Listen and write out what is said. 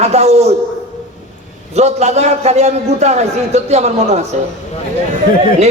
আদা ওই জতলা জায়গা খালি আমি গুতা খাইছি, তোর আমার মনে আছে।